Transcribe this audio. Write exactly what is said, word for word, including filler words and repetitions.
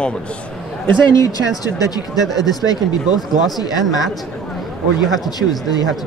Is there any chance to, that you that a display can be both glossy and matte, or you have to choose? Do you have to